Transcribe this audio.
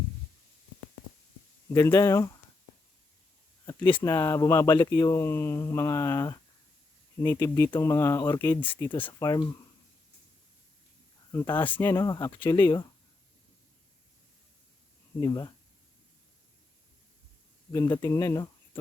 Ganda, no? At least na bumabalik yung mga native ditong mga orchids dito sa farm. Ang taas niya, no? Actually, oh. Di ba? Ganda tingnan, no?